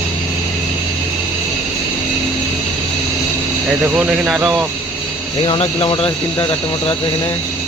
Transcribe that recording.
এই দেখুন, এখানে আরো এখানে অনেকগুলো মোটর আছে, তিনটা চারটে মোটর আছে এখানে।